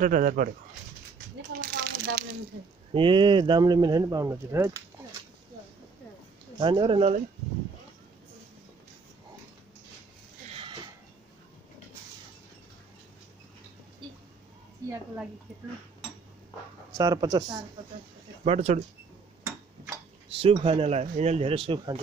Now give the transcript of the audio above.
60,000 परेको। ए दामले मिठाई नि पाउनु चाहिँ खाने हो र नलाई। चियाको लागि खेतो 4.50 बाटो छोड। सुप खानेलाई यिनीहरूले धेरै सुप खान्छ।